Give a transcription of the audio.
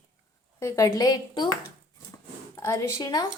ಕಡಲೆ ಹಿಟ್ಟು, ಅರಿಶಿಣ.